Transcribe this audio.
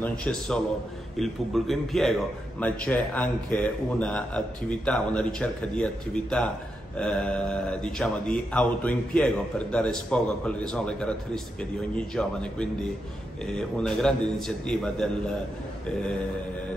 Non c'è solo il pubblico impiego, ma c'è anche una attività, una ricerca di attività diciamo di autoimpiego per dare sfogo a quelle che sono le caratteristiche di ogni giovane, quindi una grande iniziativa del